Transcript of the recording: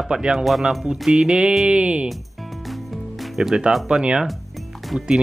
Dapat yang warna putih nih. Beyblade apa nih ya? Putih.